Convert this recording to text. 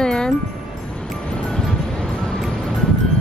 Ayan.